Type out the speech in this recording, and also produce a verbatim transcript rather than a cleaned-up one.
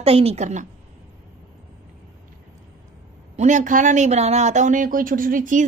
ही नहीं करना, उन्हें खाना नहीं बनाना आता, उन्हें कोई छोटी छोटी चीज।